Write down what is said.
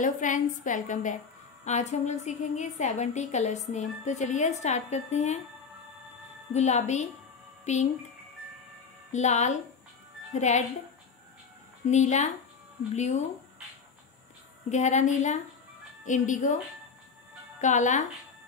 Hello friends, welcome back. आज हम लोग सीखेंगे 70 कलर्स नेम। तो चलिए स्टार्ट करते हैं। गुलाबी, पिंक, लाल, रेड, नीला, ब्लू, गहरा नीला, इंडिगो, काला।